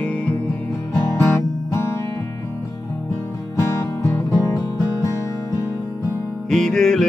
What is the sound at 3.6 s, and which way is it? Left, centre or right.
Music, left.